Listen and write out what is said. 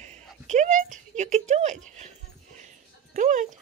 Get it? You can do it. Go on.